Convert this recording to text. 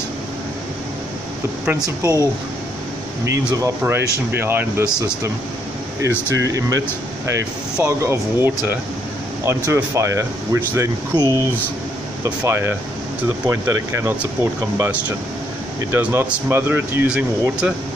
The principal means of operation behind this system is to emit a fog of water onto a fire, which then cools the fire to the point that it cannot support combustion. It does not smother it using water.